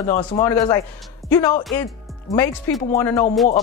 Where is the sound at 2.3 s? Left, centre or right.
Centre.